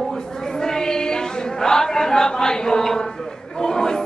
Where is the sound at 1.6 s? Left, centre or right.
Centre.